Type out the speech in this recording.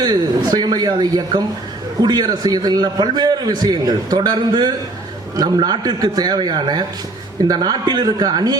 சுயமரியாதை இயக்கம், குடியரசு, இதில் பல்வேறு விஷயங்கள் தொடர்ந்து நம் நாட்டிற்கு தேவையான இந்த நாட்டில் இருக்க.